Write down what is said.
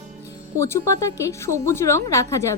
কচু পাতাকে সবুজ রং রাখা যাবে।